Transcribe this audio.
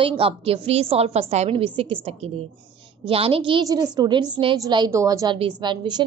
आपके free solve assignment 20 से 21 तक के लिए, यानी कि जिन स्टूडेंट्स ने जुलाई 2020 में एडमिशन।